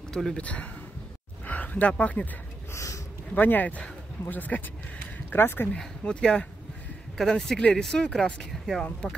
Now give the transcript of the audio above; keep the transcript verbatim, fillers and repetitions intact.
Кто любит. Да, пахнет, воняет, можно сказать, красками. Вот я, когда на стекле рисую краски, я вам показываю.